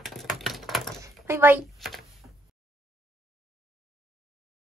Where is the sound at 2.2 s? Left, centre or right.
Centre.